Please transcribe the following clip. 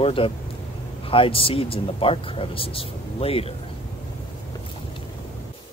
To hide seeds in the bark crevices for later.